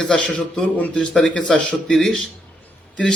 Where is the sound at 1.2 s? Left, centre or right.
Centre.